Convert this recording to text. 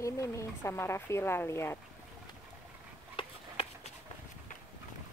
Ini nih sama Rafila, lihat.